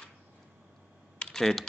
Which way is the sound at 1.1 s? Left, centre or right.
Centre.